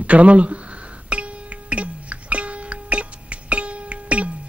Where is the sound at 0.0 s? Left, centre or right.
Right.